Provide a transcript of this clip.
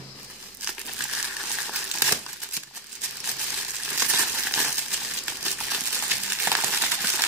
(no speech)